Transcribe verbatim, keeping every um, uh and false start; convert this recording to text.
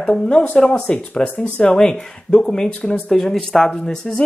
Então não serão aceitos, presta atenção, hein? Documentos que não estejam listados nesses